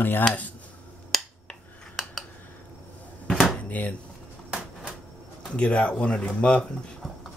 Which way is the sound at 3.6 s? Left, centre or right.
Left.